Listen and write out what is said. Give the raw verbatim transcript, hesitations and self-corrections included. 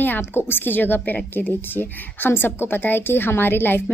आपको उसकी जगह पे रख के देखिए। हम सबको पता है कि हमारे लाइफ में।